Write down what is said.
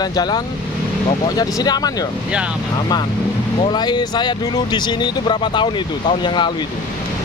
Jalan-jalan, pokoknya di sini aman ya? Ya, aman. Aman. Mulai saya dulu di sini itu berapa tahun itu? Tahun yang lalu itu.